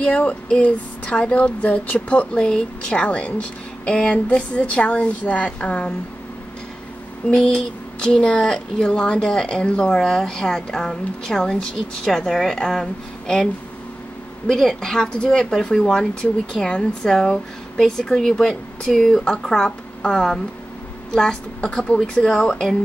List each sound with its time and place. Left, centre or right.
0.0 s speech: left
7.5 s speech: centre
14.5 s speech: centre